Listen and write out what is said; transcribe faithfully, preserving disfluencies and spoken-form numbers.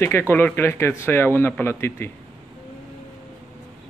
¿Qué color crees que sea una para Titi?